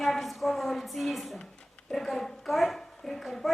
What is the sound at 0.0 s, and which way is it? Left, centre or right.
A woman's voice, centre.